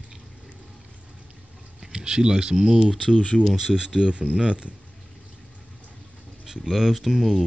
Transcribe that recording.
She likes to move too. She won't sit still for nothing. She loves to move.